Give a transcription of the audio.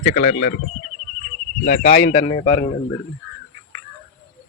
பச்சை கலரில் இருக்கும். இந்த காயின் தன்மையை பாருங்க நண்பர்களே.